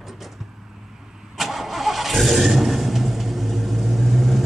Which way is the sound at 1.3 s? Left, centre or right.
Centre.